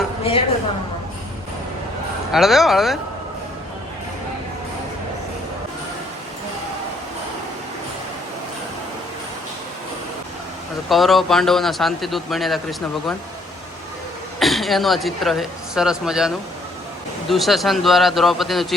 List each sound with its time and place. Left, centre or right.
0.3 s a woman's voice: centre
2.3 s a man's voice: centre
10.8 s a man's voice: centre
14.3 s a man's voice: centre